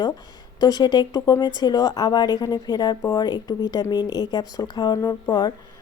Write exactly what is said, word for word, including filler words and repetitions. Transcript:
তো সেটা একটু কমেছিল। আবার এখানে ফেরার পর একটু vitamin A capsule খাওয়ানোর পর।